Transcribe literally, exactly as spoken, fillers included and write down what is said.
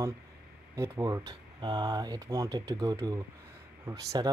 It worked. Uh, it wanted to go to setup.